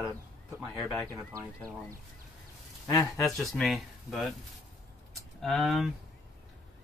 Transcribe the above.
To put my hair back in a ponytail, and that's just me. But.